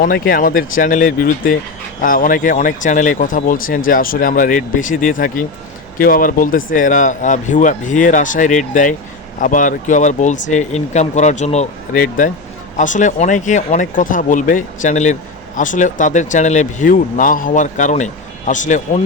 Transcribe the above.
অনেকে আমাদের চ্যানেলের বিরুদ্ধে অনেকে অনেক চ্যানেলে কথা বলছেন যে আসলে আমরা রেট বেশি দিয়ে থাকি। কেউ আবার বলতেছে এরা ভিউয়ের আশায় রেট দেয়, আবার কেউ আবার বলছে ইনকাম করার জন্য রেট দেয়। আসলে অনেকে অনেক কথা বলবে চ্যানেলের, আসলে তাদের চ্যানেলে ভিউ না হওয়ার কারণে আসলে অন্য।